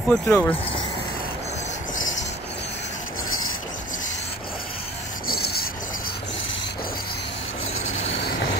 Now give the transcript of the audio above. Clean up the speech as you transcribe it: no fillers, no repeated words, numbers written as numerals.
Flipped it over.